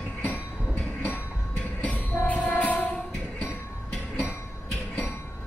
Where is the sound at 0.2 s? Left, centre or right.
Left.